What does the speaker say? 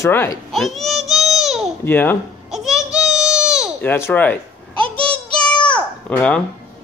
That's right. Yeah. That's right. Well.